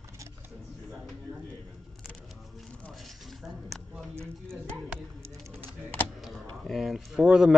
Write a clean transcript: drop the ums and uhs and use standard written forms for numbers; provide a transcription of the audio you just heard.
And for the